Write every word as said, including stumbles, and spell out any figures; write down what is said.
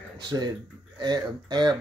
Said air, air.